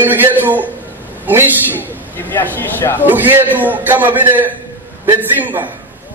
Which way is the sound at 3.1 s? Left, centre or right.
Right.